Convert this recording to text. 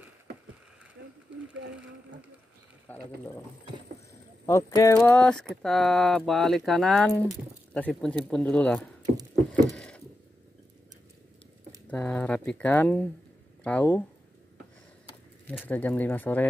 Buka dulu. Oke bos, kita balik kanan. Kita simpun-simpun dulu lah. Kita rapikan perahu. Ini sudah jam 5 sore.